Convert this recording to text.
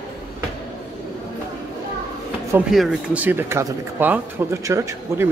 From here you can see the Catholic part of the church. What do you